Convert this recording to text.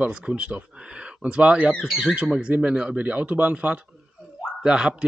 Aus Kunststoff. Und zwar, ihr habt das bestimmt schon mal gesehen, wenn ihr über die Autobahn fahrt. Da habt ihr